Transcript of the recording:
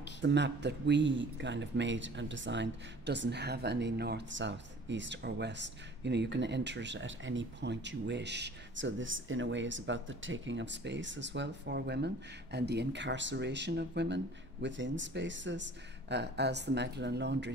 The map that we kind of made and designed doesn't have any north, south, east or west. You know, you can enter it at any point you wish. So this, in a way, is about the taking of space as well for women and the incarceration of women within spaces, as the Magdalene Laundry.